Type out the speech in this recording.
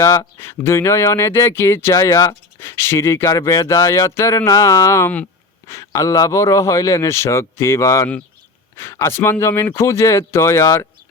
দুই নয়নে দেখি চায়া শিরিকার বেদায়তের নাম। আল্লাহ বড় হইলেন শক্তিবান, আসমান জমিন খুঁজে তয়ার।